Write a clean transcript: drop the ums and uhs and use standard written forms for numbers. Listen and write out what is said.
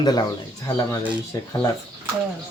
लावलाय, झाला माझा विषय खलास.